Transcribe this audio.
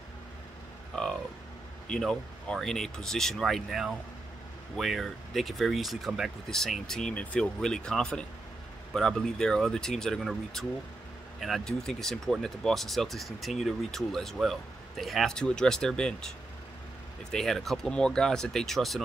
are in a position right now where they could very easily come back with the same team and feel really confident. But I believe there are other teams that are going to retool. And I do think it's important that the Boston Celtics continue to retool as well. They have to address their bench. If they had a couple of more guys that they trusted